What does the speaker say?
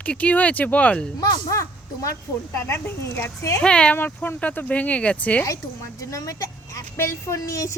কি হয়েছে বল? মা মা, তোমার ফোনটা না ভেঙে গেছে। হ্যাঁ, আমার ফোনটা তো ভেঙে গেছে। তাই তোমার জন্য আমি একটা অ্যাপেল ফোন নিয়ে।